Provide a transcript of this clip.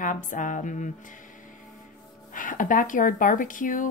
Perhaps a backyard barbecue.